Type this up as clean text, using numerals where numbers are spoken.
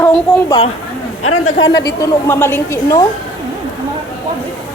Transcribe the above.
Hong Kong ba? Aron daghana dito no og mamalingki no?